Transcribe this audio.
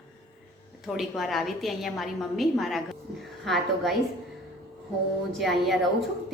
થોડીક વાર આવી હતી અહીંયા મારી મમ્મી મારા ઘર. હા, તો ગાઈઝ, હું જે અહીંયા રહું છું.